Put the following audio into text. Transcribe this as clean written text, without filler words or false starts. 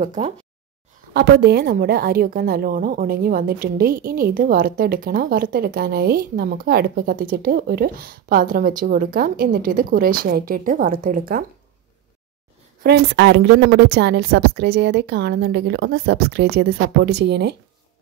വെക്കാം. അപ്പോൾ ദേ നമ്മുടെ അരിയൊക്കെ നല്ലോണം ഉണങ്ങി വന്നിട്ടുണ്ട്. ഇനി ഇത് വറുത്തെടുക്കണം. വറുത്തെടുക്കാനായി നമുക്ക് അടുപ്പ് കത്തിച്ചിട്ട് ഒരു പാത്രം വെച്ച് കൊടുക്കാം. എന്നിട്ടിത് കുറേശ്ശെയായിട്ടിട്ട് വറുത്തെടുക്കാം. ഫ്രണ്ട്സ്, ആരെങ്കിലും നമ്മുടെ ചാനൽ സബ്സ്ക്രൈബ് ചെയ്യാതെ കാണുന്നുണ്ടെങ്കിൽ ഒന്ന് സബ്സ്ക്രൈബ് ചെയ്ത് സപ്പോർട്ട് ചെയ്യണേ.